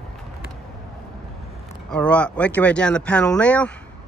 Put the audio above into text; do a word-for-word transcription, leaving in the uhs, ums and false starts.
All right, work your way down the panel now.